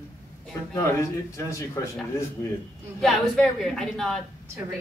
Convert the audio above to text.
But no, to answer your question, it is weird. Yeah, it was very weird. I did not To